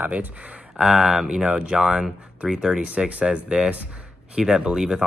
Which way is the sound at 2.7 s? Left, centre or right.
Right.